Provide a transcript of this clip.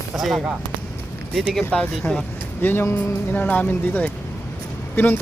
Kasi Talaga. Titikim tayo dito eh. Yun yung ina namin dito eh. Pinunta.